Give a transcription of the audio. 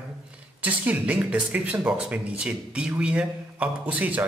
जिसकी link description box में नीचे दी हुई है, आप उसे जा।